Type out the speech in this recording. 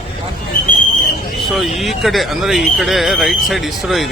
So ಈ ಕಡೆ ಅಂದ್ರೆ ಈ ಕಡೆ ರೈಟ್ ಸೈಡ್ ಇಸ್ರೋ ಇದೆ.